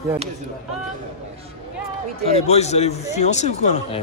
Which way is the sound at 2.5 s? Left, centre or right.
Centre.